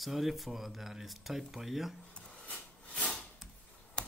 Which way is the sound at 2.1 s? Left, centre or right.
Left.